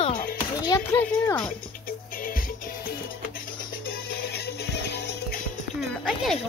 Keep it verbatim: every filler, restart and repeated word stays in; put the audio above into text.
Lydia, put it down. Hmm, I gotta go.